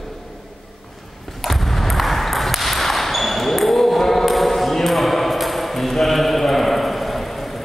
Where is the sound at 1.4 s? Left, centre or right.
Centre.